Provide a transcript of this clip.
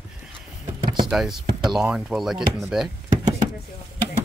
Stays aligned while they get in the back.